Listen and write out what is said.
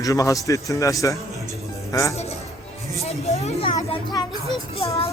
Çocuğumu hasta ettin derse? He? Görür zaten kendisi istiyor.